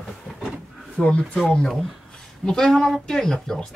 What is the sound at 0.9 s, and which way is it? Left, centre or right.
Speech, centre.